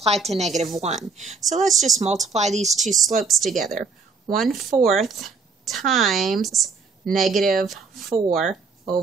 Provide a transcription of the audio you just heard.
To negative 1. So let's just multiply these two slopes together. 1/4 times negative 4 over